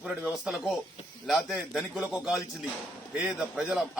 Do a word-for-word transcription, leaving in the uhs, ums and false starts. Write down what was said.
Corporate వ్యవస్థలకు లేకపోతే ధనికులకు కాదు ఇచ్చింది, పేద ప్రజల.